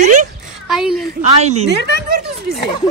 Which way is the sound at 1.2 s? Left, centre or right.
Right.